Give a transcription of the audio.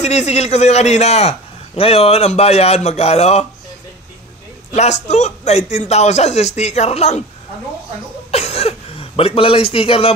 Sinisigil ko sa'yo kanina. Ngayon, ang bayad, magkano? Plus 2, 19,000 sa sticker lang. Ano? Ano? Balik mo lang yung sticker na.